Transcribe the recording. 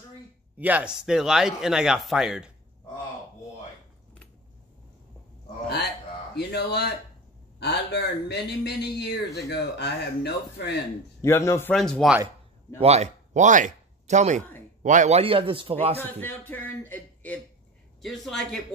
Yes, they lied and I got fired. Oh, boy. Oh, you know what? I learned many, many years ago, I have no friends. You have no friends? Why? No. Why? Why? Tell me. Why? Why do you have this philosophy? Because they'll turn, it just like it.